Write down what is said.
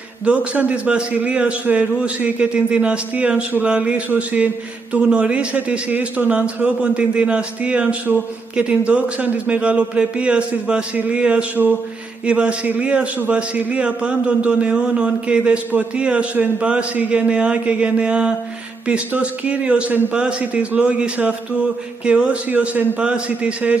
Δόξαν της βασιλείας σου ερούσι και την δυναστείαν σου λαλήσουσιν, του γνωρίσε της υιοίς των ανθρώπων την δυναστείαν σου και την δόξαν της μεγαλοπρεπίας της βασιλείας σου. Η βασιλεία σου βασιλεία πάντων των αιώνων και η δεσποτεία σου εν πάση γενεά και γενεά. Πιστός Κύριος εν πάση της λόγης αυτού και όσιος εν πάση της έργης.